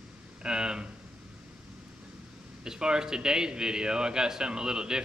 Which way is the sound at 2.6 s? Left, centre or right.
Centre.